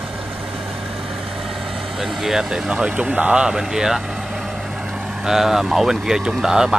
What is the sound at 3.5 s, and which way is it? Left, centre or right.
Speech, centre.